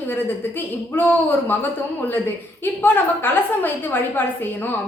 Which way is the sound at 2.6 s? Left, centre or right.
Left.